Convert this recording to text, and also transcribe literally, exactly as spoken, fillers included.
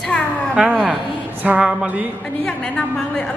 ชา อ่าชามะลิ อันนี้อยากแนะนำมากเลย